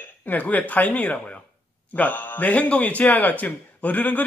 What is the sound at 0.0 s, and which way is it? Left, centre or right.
A man's voice, left.